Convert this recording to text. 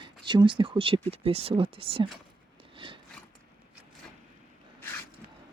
Чомусь не хоче підписуватися.